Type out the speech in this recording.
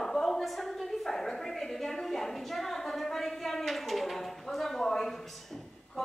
Ho una salute di ferro e prevedo di annoiarmi gelata per parecchi anni ancora. Cosa vuoi?